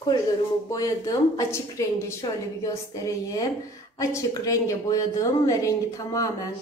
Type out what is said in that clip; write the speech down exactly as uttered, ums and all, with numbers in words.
Koridorumu boyadım. Açık renge şöyle bir göstereyim. Açık renge boyadım ve rengi tamamen